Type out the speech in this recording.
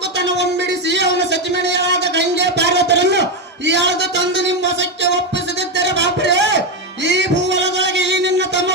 ತನ ಒಮ್ಮಿಡಿಸಿ ಅವನ ಸತಿಮಣಿಯಾದ ಗಂಗೆ ಪಾರ್ವತರನ್ನು ಎಳೆದು ತಂದು ನಿಮ್ಮ ವಶಕ್ಕೆ ಒಪ್ಪಿಸದಿದ್ದರೆ ಬಾಪ್ರೆ, ಈ ಭೂವಲದೊಳಗೆ ಈ ನಿನ್ನ ತಮ್ಮ.